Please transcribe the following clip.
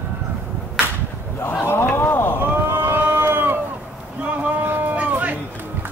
야.